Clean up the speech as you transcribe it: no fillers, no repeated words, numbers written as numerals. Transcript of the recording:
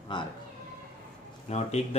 arc. Now take the